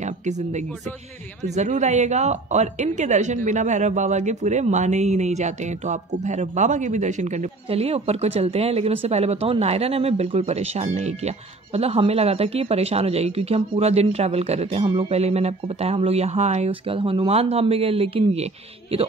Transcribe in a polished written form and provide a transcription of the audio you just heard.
आपकी ज़िंदगी से। तो ज़रूर आइएगा और इनके दर्शन बिना भैरव बाबा के पूरे माने ही नहीं जाते हैं, तो आपको भैरव बाबा के भी दर्शन करने। चलिए ऊपर को चलते हैं, लेकिन उससे पहले बताऊँ, नायरा ने हमें बिल्कुल परेशान नहीं किया। मतलब हमें लगा था कि ये परेशान हो जाएगी क्योंकि हम पूरा दिन ट्रैवल कर रहे थे। हम लोग पहले, मैंने आपको बताया, हम लोग यहाँ आए, उसके बाद हनुमान धाम में गए, लेकिन ये तो।